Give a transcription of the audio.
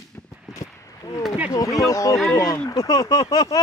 Catch it, Will. All of them.